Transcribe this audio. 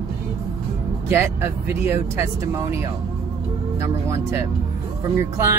Get a video testimonial. Number one tip. From your client.